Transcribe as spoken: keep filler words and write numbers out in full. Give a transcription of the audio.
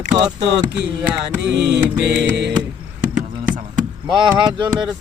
কত কি আনিবে। মহাজনের।